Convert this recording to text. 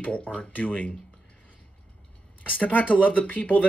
Aren't doing. Step out to love the people that